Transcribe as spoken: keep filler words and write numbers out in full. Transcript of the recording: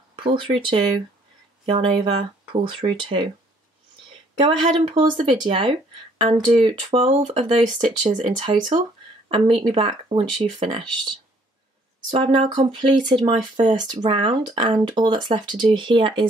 pull through two, yarn over, pull through two. Go ahead and pause the video and do twelve of those stitches in total and meet me back once you've finished. So I've now completed my first round, and all that's left to do here is